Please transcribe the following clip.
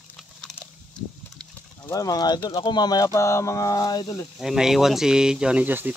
Abay mga idol, ako mamaya pa mga idol eh. Ay, may iwan si Johnny Just dito.